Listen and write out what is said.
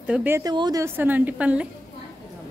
ಬೇತೆ ಓ ದೇವಸ್ಥಾನ ಅಂಟಿ ಪನ್ಲೆ.